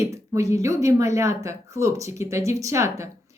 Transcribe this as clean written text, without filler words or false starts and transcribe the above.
Мої любі малята, хлопчики та дівчата!